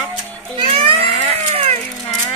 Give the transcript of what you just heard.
5, 6.